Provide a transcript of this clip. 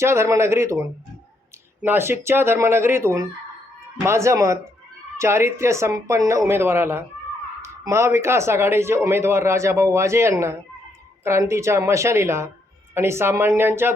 धर्मनगरीतून, नाशिकच्या धर्मनगरीतून माझं मत चारित्र्यसंपन्न उमेदवाराला, महाविकास आघाडीचे उमेदवार राजाभाऊ वाजे यांना, क्रांतीच्या मशालीला आणि सामान्यांच्या.